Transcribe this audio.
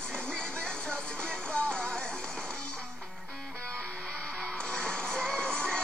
You need them just to get by.